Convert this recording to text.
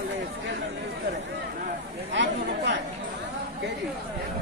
600 ರೂಪಾಯಿ ಕೆಜಿ.